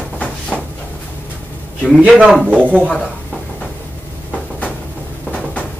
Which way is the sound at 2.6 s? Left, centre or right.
Centre.